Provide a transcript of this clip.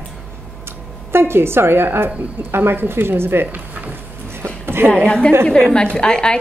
Thank you. Sorry, my conclusion was a bit... Yeah, thank you very much. I